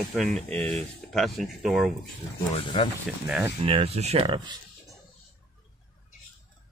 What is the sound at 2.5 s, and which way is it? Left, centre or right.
Speech, left.